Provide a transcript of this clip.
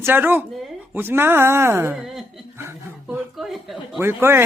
진짜로? 네. 오지 마. 네. 올 거예요. 올 거예요.